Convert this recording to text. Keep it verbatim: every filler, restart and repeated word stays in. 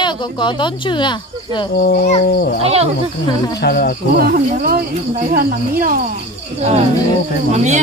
Có có tốn chưa à? Ô, à, một cái người cha là cô. Đấy là mami rồi. Mami.